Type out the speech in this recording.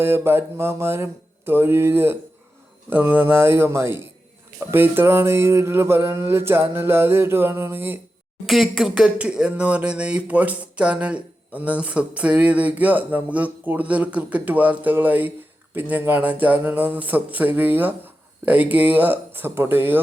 ബാറ്റ്മാന്മാരും തോൽവിയിൽ നിർണായകമായി. അപ്പോൾ ഇത്രയാണ് ഈ വീട്ടിൽ പറയാനുള്ള. ചാനൽ ആദ്യമായിട്ട് കാണുകയാണെങ്കിൽ ക്രിക്കറ്റ് എന്ന് പറയുന്ന ഈ സ്പോർട്സ് ചാനൽ ഒന്ന് സബ്സ്ക്രൈബ് ചെയ്ത് വയ്ക്കുക. നമുക്ക് കൂടുതൽ ക്രിക്കറ്റ് വാർത്തകളായി പിന്നെ കാണാം. ചാനലൊന്ന് സബ്സ്ക്രൈബ് ചെയ്യുക, ലൈക്ക് ചെയ്യുക, സപ്പോർട്ട് ചെയ്യുക.